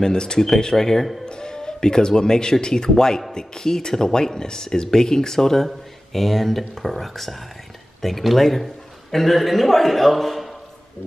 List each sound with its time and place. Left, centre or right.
0.0 s speech: left; by 10.5 s centre